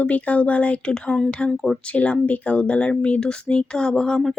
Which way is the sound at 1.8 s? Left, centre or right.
Left.